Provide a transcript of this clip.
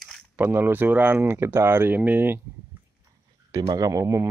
Penelusuran kita hari ini di makam umum.